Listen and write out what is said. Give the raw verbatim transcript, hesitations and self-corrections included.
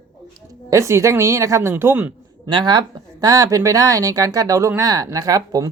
เอส สี่ แท่งนี้นะครับหนึ่งทุ่มนะครับ ถ้าเป็นไปได้ในการคาดเดาล่วงหน้านะครับผม